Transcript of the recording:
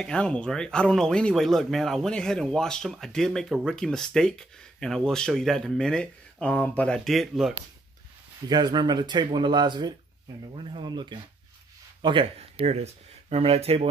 Animals, right? I don't know. Anyway, look, man, I went ahead and washed them. I did make a rookie mistake, and I will show you that in a minute. But I did, look. You guys remember the table in the last video? Wait a minute, where the hell I'm looking? Okay, here it is. Remember that table?